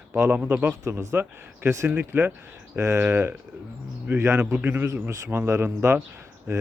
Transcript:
Bağlamında baktığımızda kesinlikle yani bugünümüz Müslümanlarında.